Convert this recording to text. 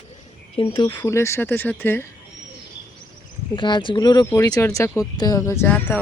কিন্তু ফুলের সাথে সাথে গাছগুলোরও পরিচর্যা করতে হবে, যা তা।